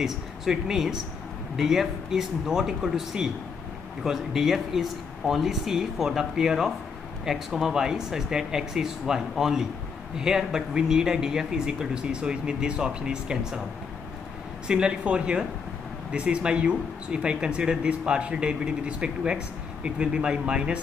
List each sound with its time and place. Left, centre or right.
0.0 s speech: centre
14.7 s speech: centre